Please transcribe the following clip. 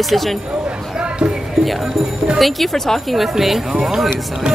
Decision. Yeah. Thank you for talking with me. Oh, always.